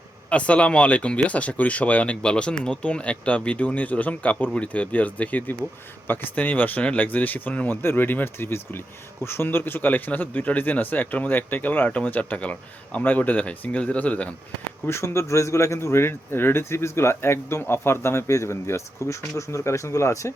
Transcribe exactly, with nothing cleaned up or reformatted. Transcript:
আসসালামু আলাইকুম ভিউয়ার্স, আশা করি সবাই অনেক ভালো আছেন। নতুন একটা ভিডিও নিয়ে চলে আসলাম কাপড় বিডি থেকে। ভিউয়ার্স, দেখিয়ে দিব পাকিস্তানি ভার্সনের লাক্সারি শিফনের মধ্যে রেডিমেড থ্রি পিসগুলি। খুব সুন্দর কিছু কালেকশন আছে, দুইটা ডিজাইন আছে, একটার মধ্যে একটাই কালার, আরেকটার মধ্যে চারটা কালার। আমরা ওইটা দেখাই, সিঙ্গেল যেটা আছে ওটা দেখান। খুবই সুন্দর ড্রেসগুলো কিন্তু ready ready three পিসগুলো একদম অফার দামে পেয়ে যাবেন ভিউয়ার্স। খুবই সুন্দর সুন্দর কালেকশনগুলো আছে।